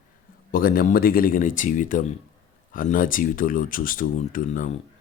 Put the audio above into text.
ఒక నెమ్మది కలిగిన జీవితం అన్నా జీవితంలో చూస్తూ ఉంటున్నాము.